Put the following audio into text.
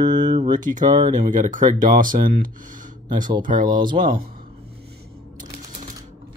Rookie card, and we got a Craig Dawson. Nice little parallel as well.